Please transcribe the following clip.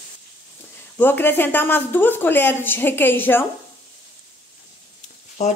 Vou acrescentar umas 2 colheres de requeijão. Pode.